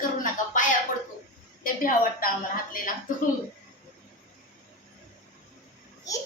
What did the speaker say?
करू नका, पाया पडतो. ते भ्या वाटतं आम्हाला, हात लय लागतो.